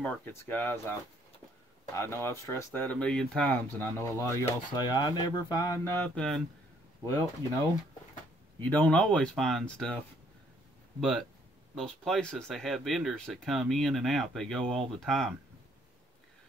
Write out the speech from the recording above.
Markets, guys. I know I've stressed that a million times, and I know a lot of y'all say, I never find nothing. Well, you know, you don't always find stuff, but those places, they have vendors that come in and out. They go all the time.